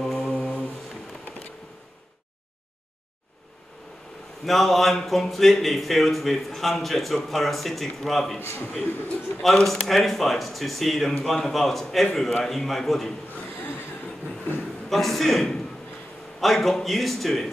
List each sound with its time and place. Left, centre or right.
0.0 s mantra: centre
0.3 s mantra: left
4.5 s a man's voice: centre
8.4 s a man's voice: left
9.4 s a man's voice: centre
14.9 s a man's voice: centre